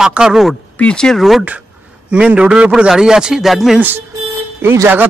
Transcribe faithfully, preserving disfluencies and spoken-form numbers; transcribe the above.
পাকা রোড, পিচের road, main রোডের উপরে দাঁড়িয়ে আছি। That means এই জায়গা।